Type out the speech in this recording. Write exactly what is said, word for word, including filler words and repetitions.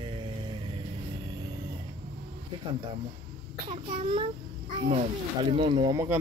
Eh, ¿Qué cantamos? Cantamos. No, Kalimón, no vamos a cantar.